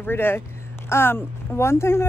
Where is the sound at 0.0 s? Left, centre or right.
Centre.